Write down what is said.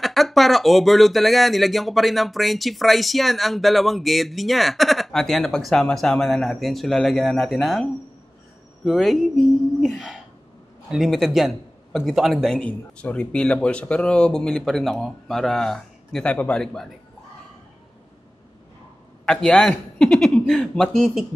At para overload talaga, nilagyan ko pa rin ng Frenchie fries yan ang dalawang gedli niya. At yan, napagsama-sama na natin. So lalagyan na natin ng gravy. Unlimited yan pag dito ka nag-dine in. So refillable siya. Pero bumili pa rin ako para hindi tayo pabalik-balik. At yan, matitik.